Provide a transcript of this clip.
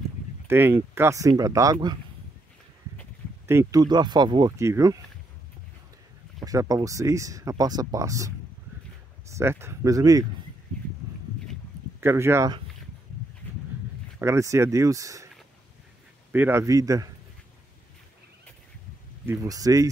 Tem cacimba d'água. Tem tudo a favor aqui, viu? Vou mostrar para vocês a passo a passo. Certo, meus amigos? Quero já agradecer a Deus pela vida de vocês.